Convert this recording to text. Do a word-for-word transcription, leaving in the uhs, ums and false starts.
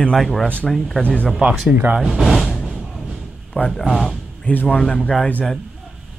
Didn't like wrestling because he's a boxing guy. But uh, he's one of them guys that.